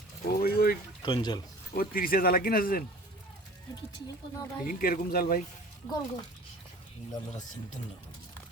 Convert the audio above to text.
ওই ওই টঞ্জল। ও 30-এ জালা কিনা আছেন? এখান কিরকম জাল ভাই? গোল গোল। আপনারা চিনতেন না।